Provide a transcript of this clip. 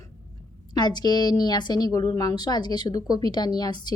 আজকে নিয়ে আসেনি গরুর মাংস, আজকে শুধু কপিটা নিয়ে আসছি।